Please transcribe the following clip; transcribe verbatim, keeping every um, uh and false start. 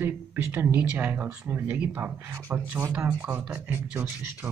Piston नीचे आएगा और उसमें मिलेगी पावर। और चौथा आपका होता है एग्जॉस्ट स्ट्रोक।